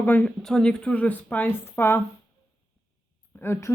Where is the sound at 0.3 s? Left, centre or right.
Centre; by 2.0 s left.